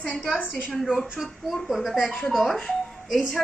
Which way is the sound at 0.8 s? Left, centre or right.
Centre.